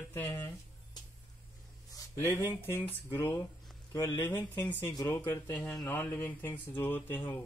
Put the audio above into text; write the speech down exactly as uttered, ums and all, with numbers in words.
करते हैं। Living things grow, केवल लिविंग थिंग्स ही ग्रो करते हैं, non living things जो होते हैं वो।